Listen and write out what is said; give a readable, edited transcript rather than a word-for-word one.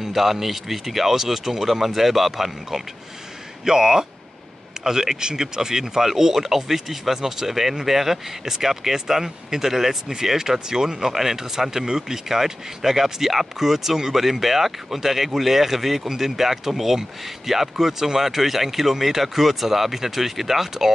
Da nicht wichtige Ausrüstung oder man selber abhanden kommt. Ja, also Action gibt es auf jeden Fall. Oh, und auch wichtig, was noch zu erwähnen wäre, es gab gestern hinter der letzten Fjellstation noch eine interessante Möglichkeit. Da gab es die Abkürzung über den Berg und der reguläre Weg um den Berg drumherum. Die Abkürzung war natürlich ein Kilometer kürzer. Da habe ich natürlich gedacht, oh,